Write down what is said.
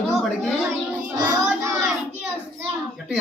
బడికి. ఎట్ట?